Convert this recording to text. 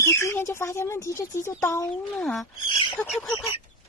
这今天就发现问题，这鸡就叨呢，快快快快！